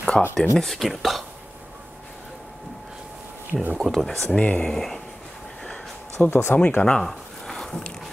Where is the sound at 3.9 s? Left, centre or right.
Centre.